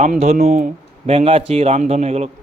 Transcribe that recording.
রামধনু, ব্যাঙাচি, রামধনু এগুলো।